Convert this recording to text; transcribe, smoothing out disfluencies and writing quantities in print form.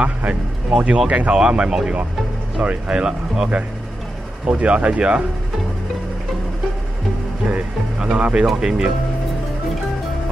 係望住我鏡頭啊，唔係望住我。Sorry，係啦，OK，hold 住啊，睇住啊。OK，等等啊，俾多我幾秒。